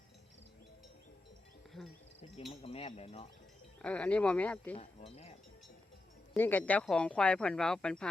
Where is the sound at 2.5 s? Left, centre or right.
Left.